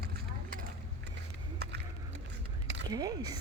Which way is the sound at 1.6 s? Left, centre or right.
Right.